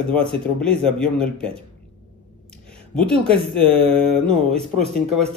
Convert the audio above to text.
20 рублей за объем 0,5. Бутылка ну, из простенького.